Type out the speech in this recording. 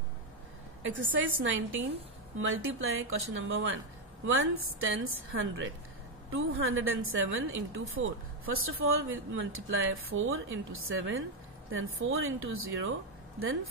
Exercise 19, multiply question number 1. Ones, tens, 100. 207 into 4. First of all, we multiply 4 into 7, then 4 into 0, then